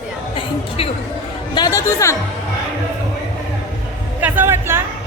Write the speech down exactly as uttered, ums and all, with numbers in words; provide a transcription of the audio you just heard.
Thank you. दादा, तू सांग, कसा वाटला?